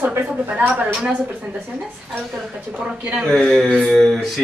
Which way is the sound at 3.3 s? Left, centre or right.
Centre.